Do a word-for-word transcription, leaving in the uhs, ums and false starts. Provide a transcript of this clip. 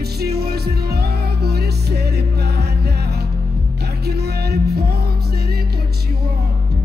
If she was in love, would have said it by now. I can write a poem that ain't what you want.